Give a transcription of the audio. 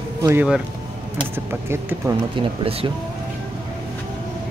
Voy a llevar este paquete, pero no tiene precio.